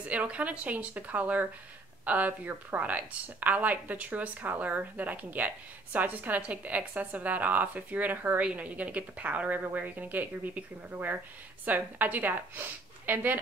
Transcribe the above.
It'll kind of change the color of your product. I like the truest color that I can get. So I just kind of take the excess of that off. If you're in a hurry, you know, you're going to get the powder everywhere, you're going to get your BB cream everywhere. So I do that. And then